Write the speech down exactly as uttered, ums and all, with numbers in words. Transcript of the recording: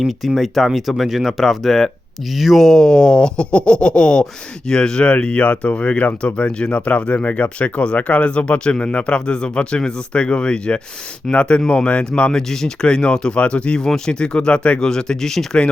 Teammate'ami, to będzie naprawdę. Jo, jeżeli ja to wygram, to będzie naprawdę mega przekozak, ale zobaczymy, naprawdę zobaczymy, co z tego wyjdzie. Na ten moment mamy dziesięć klejnotów, ale to i wyłącznie tylko dlatego, że te dziesięć klejnotów